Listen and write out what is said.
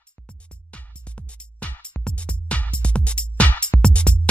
(no speech)